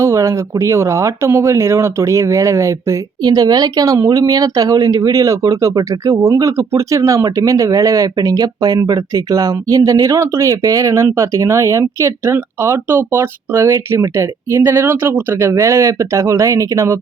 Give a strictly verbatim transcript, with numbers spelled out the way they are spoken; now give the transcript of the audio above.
வழங்கக்கூடிய ஒரு ஆட்டோமொபைல் நிறுவனத்துடைய வேலைவாய்ப்பு. இந்த வேலைக்கான முழுமையான தகவல் இந்த வீடியோவில் கொடுக்கப்பட்டிருக்கு. உங்களுக்கு பிடிச்சிருந்தா மட்டுமே இந்த வேலைவாய்ப்பை நீங்கள் பயன்படுத்திக்கலாம். இந்த நிறுவனத்துடைய பெயர் என்னன்னு பார்த்தீங்கன்னா MK Trent auto parts private limited. இந்த நிறுவனத்தில் கொடுத்துருக்க வேலைவாய்ப்பு தகவல் தான் இன்னைக்கு நம்ம.